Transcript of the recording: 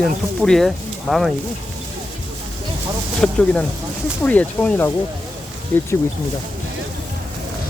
숯뿌리에 10,000원이고 저쪽에는 숯뿌리에 1,000원이라고 외치고 있습니다.